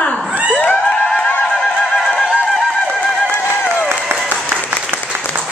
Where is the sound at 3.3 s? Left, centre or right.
Left.